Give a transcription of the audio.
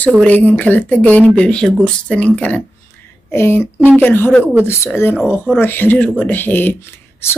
Soo wareegin kala tagaynin bay waxay guursatay nin kale. Ninkan hore u wada socdeen oo hore xiriir uga dhexeeyay.